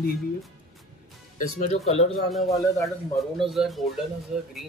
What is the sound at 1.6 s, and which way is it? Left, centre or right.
A man's voice, centre.